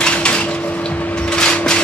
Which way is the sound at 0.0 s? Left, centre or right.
Left.